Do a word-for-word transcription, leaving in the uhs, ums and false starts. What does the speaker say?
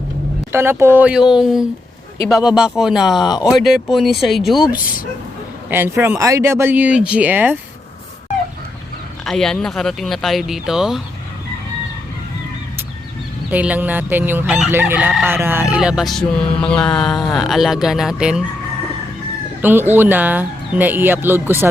Ito na po yung ibababa ko na order po ni Sir Jubes. And from R W G F. Ayan, nakarating na tayo dito. Antayin lang natin yung handler nila para ilabas yung mga alaga natin. Nung una na i-upload ko sa